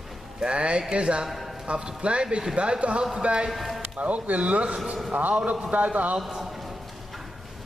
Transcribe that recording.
Kijk eens aan. Af en toe een klein beetje buitenhand erbij. Maar ook weer lucht. Houden op de buitenhand.